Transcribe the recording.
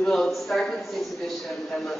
We'll start with this exhibition, then we'll